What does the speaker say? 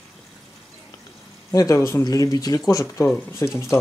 Это в основном для любителей кошек, кто с этим сталкивается.